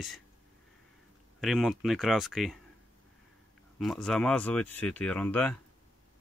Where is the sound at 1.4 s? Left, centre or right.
Centre.